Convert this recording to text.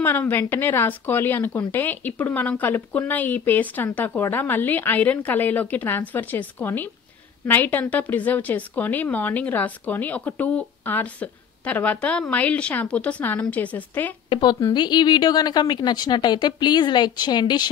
మనం వెంటనే రాసుకోవాలి అనుకుంటే ఇప్పుడు మనం కలుపుకున్న ఈ పేస్ట్ అంతా కూడా మళ్ళీ ఐరన్ కళాయిలోకి ట్రాన్స్ఫర్ చేసుకొని నైట్ అంతా ప్రిజర్వ్ చేసుకొని మార్నింగ్ రాసుకొని ఒక 2 అవర్స్ తర్వాత మైల్డ్ షాంపూతో స్నానం చేసేస్తే అయిపోతుంది. ఈ వీడియో కనుక మీకు నచ్చినట్టయితే ప్లీజ్ లైక్ చేయండి.